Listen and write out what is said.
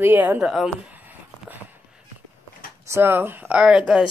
The end. So, alright guys.